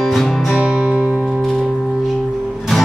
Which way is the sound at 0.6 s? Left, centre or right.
Right.